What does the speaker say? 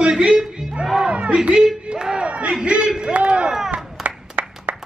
Hip, hip, hip, hip.